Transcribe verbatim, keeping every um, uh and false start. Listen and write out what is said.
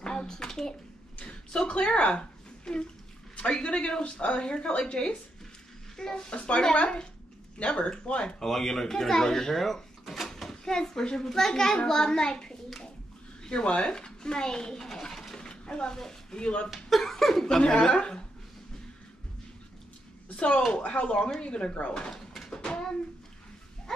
I'll keep it. So Clara, Mm. are you gonna get a, a haircut like Jace? No. A spider Never. web? Never. Why? How long you gonna, you gonna grow your hair out? Because like I love my pretty hair. Your what? My hair. I love it. You love I love it. So how long are you gonna grow it? Um,